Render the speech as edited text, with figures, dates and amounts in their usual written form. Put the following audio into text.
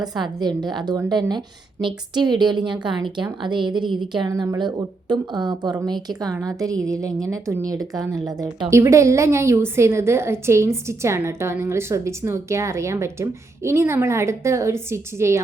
സാധ്യതയുണ്ട്. അതുകൊണ്ട് തന്നെ നെക്സ്റ്റ് വീഡിയോയിൽ ഞാൻ കാണിക്കാം അത് ഏത് രീതിക്കാണ് നമ്മൾ ഒട്ടും പുറമേക്ക് കാണാത്ത രീതിയിൽ എങ്ങനെ തുന്നിയെടുക്കുക എന്നുള്ളത് കേട്ടോ. ഇവിടെ എല്ലാം ഞാൻ യൂസ് ചെയ്യുന്നത് ചെയിൻ സ്റ്റിച്ചാണ് കേട്ടോ. നിങ്ങൾ ശ്രദ്ധിച്ച് നോക്കിയാൽ അറിയാൻ പറ്റും. ഇനി നമ്മൾ അടുത്ത ഒരു സ്റ്റിച്ച് ചെയ്യാൻ